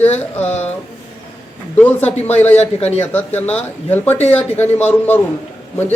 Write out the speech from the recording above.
डोलसाठी महिला या ठिकाणी येतात, त्यांना हेलपाटे या ठिकाणी मारून मारून म्हणजे.